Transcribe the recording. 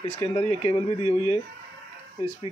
इसके अंदर ये केबल भी दी हुई है।